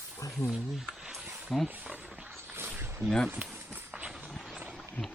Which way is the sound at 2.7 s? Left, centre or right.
Right.